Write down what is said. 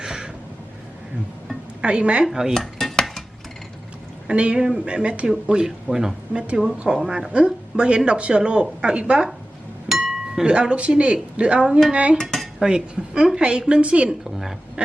เอาอีกไหม เอาอีก อันนี้แมทธิวอุ้ย โอ้ยเนาะ แมทธิวเขาขอมาดอกเออบ่เห็นดอกเชื้อโรคเอาอีกบ่หรือเอาลูกชิ้นอีก หรือเอายังไง เอาอีก อืมให้อีกหนึ่งชิ้น ขอบคุณครับ